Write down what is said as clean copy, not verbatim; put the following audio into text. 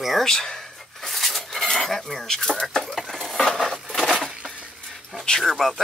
Mirrors. That mirror's correct, but not sure about that.